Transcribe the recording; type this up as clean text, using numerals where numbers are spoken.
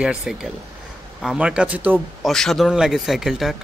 Gear cycle. আমার কাছে তো অসাধারণ লাগে সাইকেলটা।